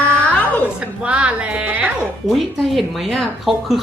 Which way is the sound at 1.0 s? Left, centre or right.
Centre.